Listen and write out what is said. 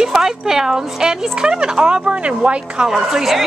5 pounds, and he's kind of an auburn and white color, so he's